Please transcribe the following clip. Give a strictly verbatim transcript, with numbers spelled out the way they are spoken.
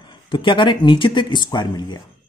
तो क्या करें, नीचे तक स्क्वायर मिल गया।